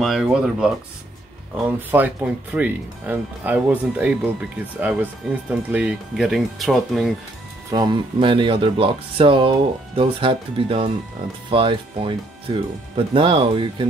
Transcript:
My Waterblocks on 5.3, and I wasn't able because I was instantly getting throttling from many other blocks, so those had to be done at 5.2. But now you can